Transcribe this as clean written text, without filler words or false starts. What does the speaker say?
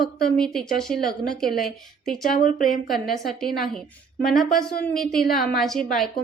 फक्त मी तिच्याशी लग्न केलंय, तिच्यावर प्रेम करण्यासाठी नाही. मनापासून मी तिला माझी बायको.